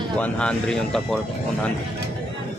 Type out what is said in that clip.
100 yung takol, 100.